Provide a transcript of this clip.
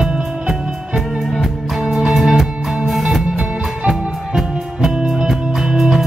(no speech)